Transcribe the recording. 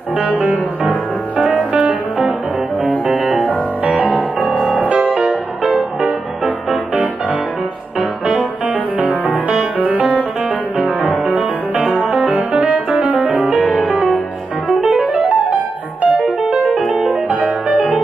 (no speech)